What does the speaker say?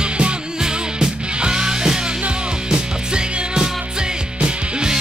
Someone new. I've had enough. I've taken all I take.